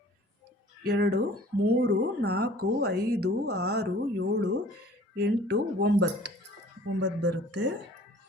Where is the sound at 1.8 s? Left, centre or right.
Right.